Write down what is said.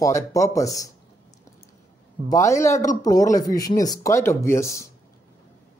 For that purpose. Bilateral pleural effusion is quite obvious.